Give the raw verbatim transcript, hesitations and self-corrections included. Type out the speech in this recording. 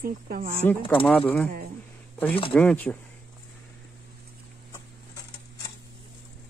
Cinco camadas. Cinco camadas, né? É. Tá gigante.